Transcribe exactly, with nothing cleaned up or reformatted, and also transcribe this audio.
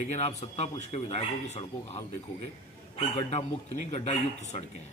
लेकिन आप सत्ता पक्ष के विधायकों की सड़कों का हाल देखोगे तो गड्ढा मुक्त नहीं, गड्ढा युक्त सड़कें हैं।